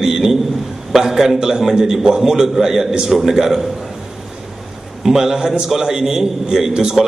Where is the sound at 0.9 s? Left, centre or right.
Centre.